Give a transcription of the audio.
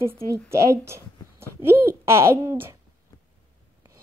Defeated. The end.